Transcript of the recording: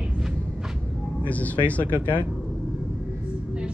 Does his face look okay?